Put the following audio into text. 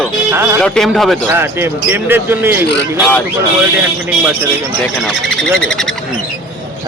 হ্যাঁ। এটাও টেমড হবে তো? হ্যাঁ, টেমডের জন্যই এগুলো, ঠিক আছে? Super quality hand feeding বাচ্চা, দেখে নাও। দেখে নাও। ঠিক আছে।